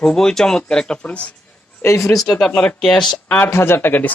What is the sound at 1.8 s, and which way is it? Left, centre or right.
Speech, left.